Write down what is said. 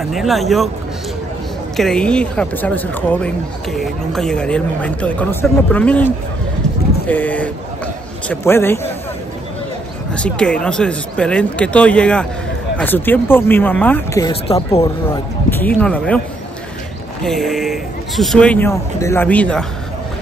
Anela, yo creí, a pesar de ser joven, que nunca llegaría el momento de conocerla, pero miren, se puede. Así que no se desesperen, que todo llega a su tiempo. Mi mamá, que está por aquí, no la veo, su sueño de la vida.